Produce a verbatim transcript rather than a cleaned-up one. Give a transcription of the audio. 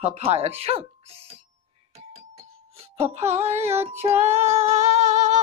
Papaya chunks. Papaya chunks.